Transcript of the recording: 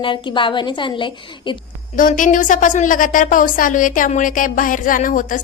की बाबानेच आणलंय. 2-3 दिवसापासून लगातार पाऊस चालू आहे, त्यामुळे काय बाहेर जाणं होतच.